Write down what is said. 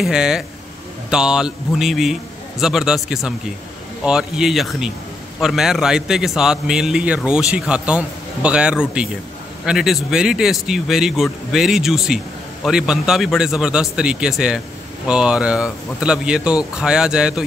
है दाल भुनी हुई ज़बरदस्त किस्म की, और ये यखनी, और मैं रायते के साथ मेनली ये रोश ही खाता हूँ बग़ैर रोटी के, and it is very tasty, very good, very juicy, और ये बनता भी बड़े ज़बरदस्त तरीके से है। और मतलब ये तो खाया जाए तो।